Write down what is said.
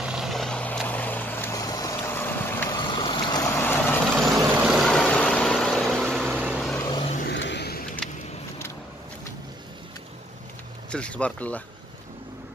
الثلج تبارك الله.